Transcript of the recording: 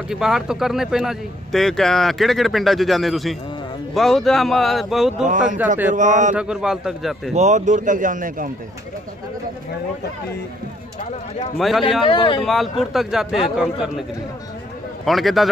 कि बाहर तो करने पैना जी। ते केड़े केड़े पिंडां च जांदे तुसी? बहुत, हम बहुत दूर तक जाते हैं, पान ठकुरवाल तक जाते हैं। बहुत दूर तक जाने काम ते। मैं खलिहान बहुत मालपुर तक जाते हैं काम करने के लिए। हुण किदां?